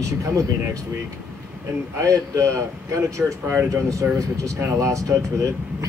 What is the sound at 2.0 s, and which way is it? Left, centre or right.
Speech, right.